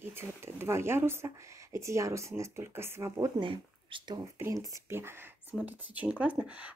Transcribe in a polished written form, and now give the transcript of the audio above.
Идет два яруса. Эти ярусы настолько свободные, что, в принципе, смотрится очень классно.